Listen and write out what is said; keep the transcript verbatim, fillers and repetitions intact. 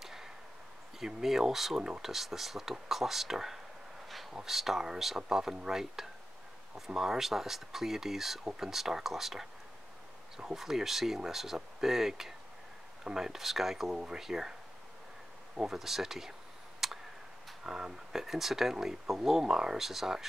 You may also notice this little cluster of stars above and right of Mars. That is the Pleiades open star cluster. So hopefully you're seeing this. There's a big amount of sky glow over here, over the city. Um, but incidentally, below Mars is actually